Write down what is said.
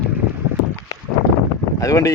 అదిగోండి.